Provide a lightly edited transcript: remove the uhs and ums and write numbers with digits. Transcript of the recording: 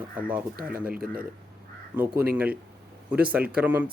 അള്ളാഹു താല നൽകുന്നത്. നോക്കൂ നിങ്ങൾ, ഒരു സൽക്കർമ്മം.